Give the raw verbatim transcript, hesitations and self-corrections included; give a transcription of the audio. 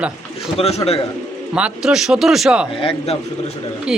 সতেরোশো টাকা। মাত্র সতেরোশো। একদম সতেরোশো টাকা। কি?